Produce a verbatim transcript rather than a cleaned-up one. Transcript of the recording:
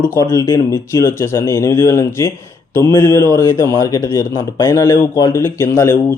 Quality మిర్చీలు వచ్చేసండి ఎనిమిది వేల నుంచి తొమ్మిది వేల వరకు అయితే మార్కెట్ అయితే జరుగుతుంది. అటు పైన లేవు క్వాలిటీలు, కింద లేవు.